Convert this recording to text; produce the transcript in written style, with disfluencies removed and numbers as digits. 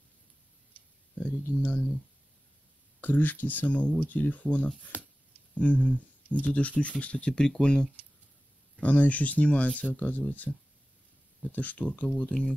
Оригинальные крышки самого телефона. Угу. Вот эта штучка, кстати, прикольно. Она еще снимается, оказывается. Эта шторка, вот у нее.